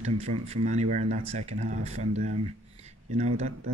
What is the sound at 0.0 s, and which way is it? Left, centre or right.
Speech, centre.